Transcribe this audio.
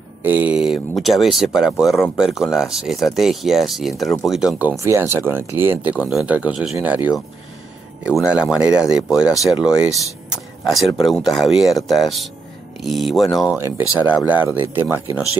Muchas veces para poder romper con las estrategias y entrar un poquito en confianza con el cliente cuando entra al concesionario, una de las maneras de poder hacerlo es hacer preguntas abiertas y bueno, empezar a hablar de temas que no